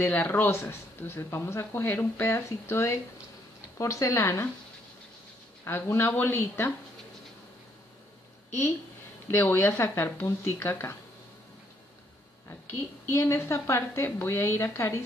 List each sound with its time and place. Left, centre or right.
0.0 s speech: left
5.7 s speech: left
9.3 s speech: left
13.1 s speech: left